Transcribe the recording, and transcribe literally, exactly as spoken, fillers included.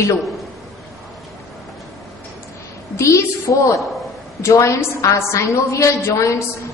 Below. These four joints are synovial joints.